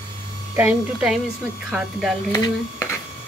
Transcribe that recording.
Time to time इसमें खाद डाल रही हूँ मैं।